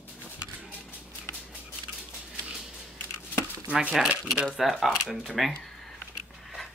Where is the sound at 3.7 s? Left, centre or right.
Centre.